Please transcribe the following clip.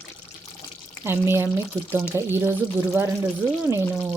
అమ్మి అమ్మి గుత్తొంకాయ. ఈరోజు గురువారం రోజు నేను.